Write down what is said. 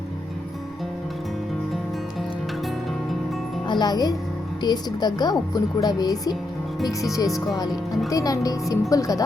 అలాగే టేస్ట్కి తగ్గ ఉప్పును కూడా వేసి మిక్సీ చేసుకోవాలి. అంతేనండి, సింపుల్ కదా.